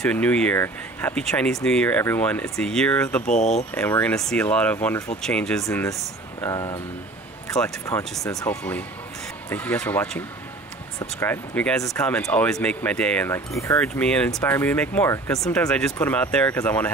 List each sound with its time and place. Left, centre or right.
0.0 s speech: centre
5.7 s speech: centre